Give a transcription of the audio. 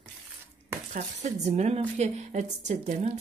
Rqiqet, ad tzemrem amek ad tt-taddamem.